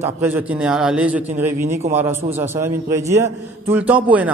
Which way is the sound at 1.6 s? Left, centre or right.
Right.